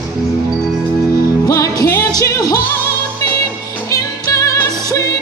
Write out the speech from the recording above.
Why can't you hold me in the street?